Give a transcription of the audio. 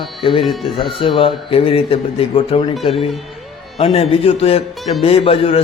કેવી રીતે સાચવવા, કેવી રીતે બધી ગોઠવણી કરવી. અને બીજું તો એક કે બે બાજુ.